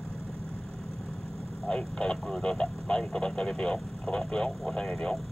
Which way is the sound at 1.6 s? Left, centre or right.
Centre.